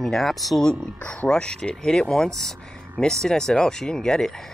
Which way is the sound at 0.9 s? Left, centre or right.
Centre.